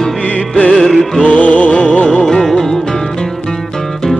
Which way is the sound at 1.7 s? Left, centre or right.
Left.